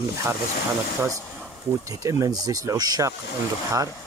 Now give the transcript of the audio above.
Lebḥar d aṣebḥan aṭṭas, u tehtamman zzayes lɛuccaq n lebḥar.